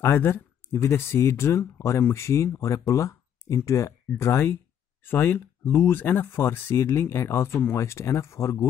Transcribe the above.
Either with a seed drill or a machine or a plough into a dry soil, loose enough for seedling and also moist enough for good.